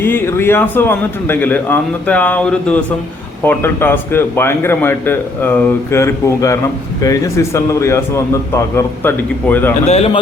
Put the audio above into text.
ഈ റിയാസ് വന്നിട്ടുണ്ടെങ്കിൽ അന്നത്തെ ആ ഒരു ദിവസം ഹോട്ടൽ ടാസ്ക് ഭയങ്കരമായിട്ട് കയറിപ്പോവും. കാരണം കഴിഞ്ഞ സീസണിൽ റിയാസ് വന്ന് തകർത്തടുക്കി പോയതാണ്. എന്തായാലും.